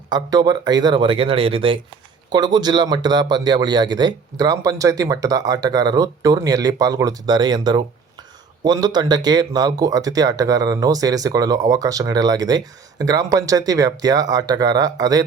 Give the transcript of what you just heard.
October 5ರವರೆಗೆ ನಡೆಯಲಿದೆ. ಕೊಡಗು ಜಿಲ್ಲಾ ಮಟ್ಟದ ಪಂದ್ಯಾವಳಿಯಾಗಿದೆ. ಗ್ರಾಮ ಪಂಚಾಯಿತಿ ಮಟ್ಟದ ಆಟಗಾರರು ಟೂರ್ನಿಯಲ್ಲಿ ಪಾಲ್ಗೊಳ್ಳುತ್ತಿದ್ದಾರೆ ಎಂದರು. ಒಂದು ತಂಡಕ್ಕೆ ನಾಲ್ಕು ಅತಿಥಿ ಆಟಗಾರರನ್ನು ಸೇರಿಸಿಕೊಳ್ಳಲು ಅವಕಾಶ ನೀಡಲಾಗಿದೆ. ಗ್ರಾಮ ಪಂಚಾಯಿತಿ ವ್ಯಾಪ್ತಿಯ ಆಟಗಾರ ಅದೇ.